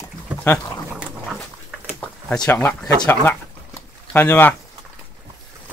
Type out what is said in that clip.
看，还抢了，开抢了，看见吧？